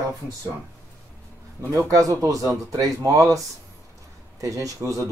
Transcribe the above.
Ela funciona. No meu caso eu estou usando 3 molas, tem gente que usa